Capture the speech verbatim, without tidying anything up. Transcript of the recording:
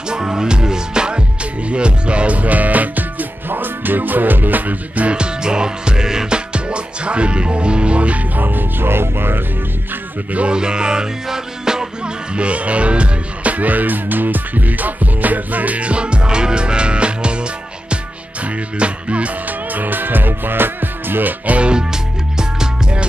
For real. What's up, Southside? Little Carter in this bitch, you know what I'm saying? Feeling good, you know what I'm talking about? Finna go down. Lil O, Bravewood Click, you know what I'm saying? eighty-nine hundred. We in this bitch, you know what I'm talking about? Lil O.